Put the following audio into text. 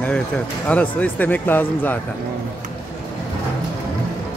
Evet. Ara sıra istemek lazım zaten.